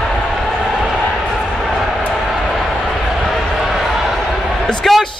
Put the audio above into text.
Let's go!